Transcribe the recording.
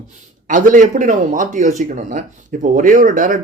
அதில் எப்படி நம்ம மாற்றி யோசிக்கணும்னா, இப்போ ஒரே ஒரு டைரக்ட்.